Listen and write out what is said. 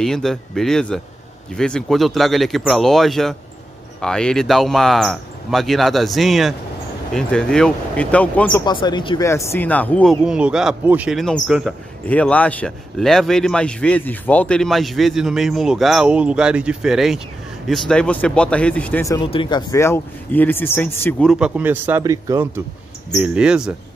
Ainda, beleza? De vez em quando eu trago ele aqui pra loja, aí ele dá uma guinadazinha, entendeu? Então quando o passarinho estiver assim na rua, algum lugar, poxa, ele não canta, relaxa, leva ele mais vezes, volta ele mais vezes no mesmo lugar ou lugares diferentes. Isso daí você bota resistência no trinca-ferro e ele se sente seguro para começar a abrir canto, beleza?